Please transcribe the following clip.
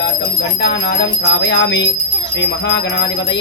ఘంటానాదం శ్రావయామి. శ్రీ మహాగణాధిపతయే.